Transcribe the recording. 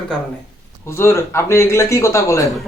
কারণে। হুজুর, আপনি এগুলা কি কথা বলেন?